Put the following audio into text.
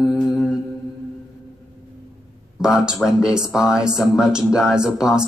But when they spy some merchandise or pass